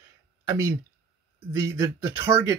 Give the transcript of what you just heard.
I mean, the target